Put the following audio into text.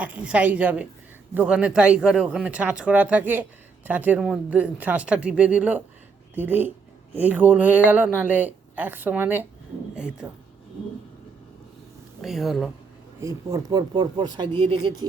একই সাইজ হবে। দোকানে তাই করে, ওখানে ছাঁচ করা থাকে, ছাঁচের মধ্যে ছাঁচটা টিপে দিল, দিলেই এই গোল হয়ে গেল, নালে এক সমানে। এই তো এই হলো, এই পরপর পরপর সাজিয়ে রেখেছি।